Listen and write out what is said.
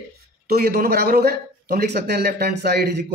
तो ये दोनों बराबर हो गए, तो हम लिख सकते हैं left hand side is equal.